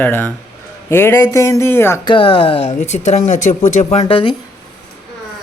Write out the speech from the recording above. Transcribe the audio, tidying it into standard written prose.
ఏడైతే ఏంది అక్క విచిత్రంగా చెప్పు చెప్పు అంటది.